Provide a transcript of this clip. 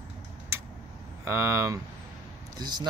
This is